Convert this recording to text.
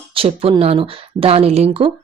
చెప్పున్నాను. దాని లింకు.